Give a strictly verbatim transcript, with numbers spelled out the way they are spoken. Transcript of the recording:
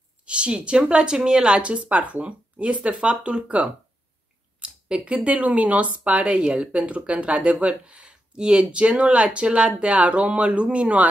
Și ce îmi place mie la acest parfum este faptul că, pe cât de luminos pare el, pentru că într-adevăr e genul acela de aromă luminoasă,